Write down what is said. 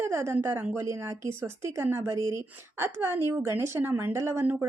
ಪುಟ್ಟದಾದಂಥ ರಂಗೋಲಿನ ಹಾಕಿ ಸ್ವಸ್ತಿಕನ್ನು ಬರೀರಿ, ಅಥವಾ ನೀವು ಗಣೇಶನ ಮಂಡಲವನ್ನು ಕೂಡ.